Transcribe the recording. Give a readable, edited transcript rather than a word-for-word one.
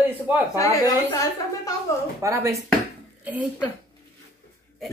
Isso, bora. Parabéns. Parabéns. Eita.